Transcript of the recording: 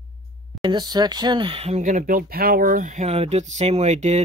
In this section, I'm going to build power, do it the same way I did.